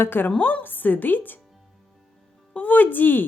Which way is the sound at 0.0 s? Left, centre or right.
Left.